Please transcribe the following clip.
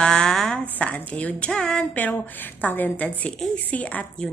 Saan kayo dyan? Pero talented si AC at yun.